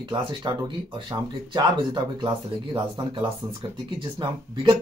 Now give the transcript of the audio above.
class start होगी और शाम के 4 बजे तक आपकी क्लास चलेगी राजस्थान कला संस्कृति की, जिसमें हम विगत